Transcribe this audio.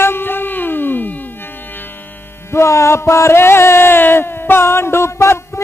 ద్వాపరే పాండుపత్ని.